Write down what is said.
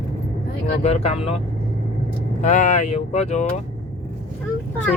વગર કામનો. હા, એવું કહો.